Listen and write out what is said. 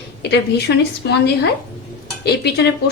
এটা ভীষণই স্পঞ্জি হয়। এই পিছনে।